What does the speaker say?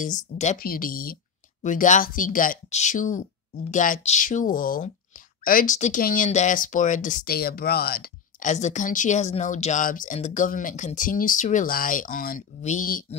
Deputy Rigathi Gachagua urged the Kenyan diaspora to stay abroad, as the country has no jobs and the government continues to rely on.